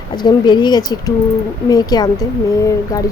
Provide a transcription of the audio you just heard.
আজকে আমি বেরিয়ে গেছি একটু মেয়েকে আনতে, মেয়ের গাড়ি।